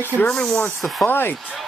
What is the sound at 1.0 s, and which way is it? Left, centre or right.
Speech, left.